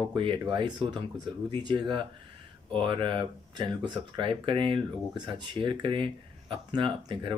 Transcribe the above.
कोई एडवाइस हो तो हमको ज़रूर दीजिएगा और चैनल को सब्सक्राइब करें, लोगों के साथ शेयर करें, अपना, अपने घर।